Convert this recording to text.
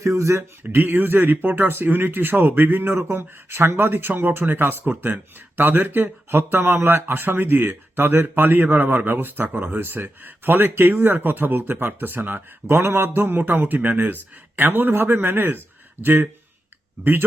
ইউজে, ডিইউজে, reporters unity সহ বিভিন্ন রকম সাংবাদিক সংগঠনে কাজ করতেন, তাদেরকে হত্যা মামলায় আসামি দিয়ে তাদের পালিয়ে বেড়াবার ব্যবস্থা করা হয়েছে। ফলে কেউই আর কথা বলতে পারতেছে না। গণমাধ্যম মোটামুটি ম্যানেজ, এমনভাবে ম্যানেজ যে বিজয়।